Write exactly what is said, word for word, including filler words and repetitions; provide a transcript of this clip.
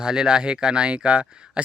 झालेला आहे का नाही का.